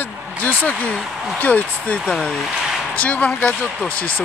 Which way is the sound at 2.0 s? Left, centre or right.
Centre.